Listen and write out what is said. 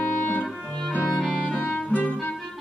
(no speech)